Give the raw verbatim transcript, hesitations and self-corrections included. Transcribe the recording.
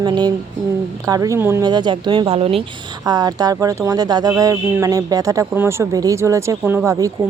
মানে কারোরই মন মেজাজ একদমই ভালো নেই। আর তারপরে তোমাদের দাদাভাইয়ের মানে ব্যথাটা ক্রমশ বেড়েই চলেছে, কোনোভাবেই কম।